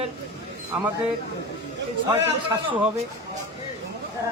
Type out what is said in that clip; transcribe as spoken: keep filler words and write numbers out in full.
আমাদের এই ছয় থেকে সাতশো হবে।